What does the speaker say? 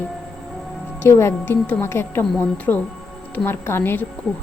কেউ একদিন তোমাকে একটা মন্ত্র তোমার কানের।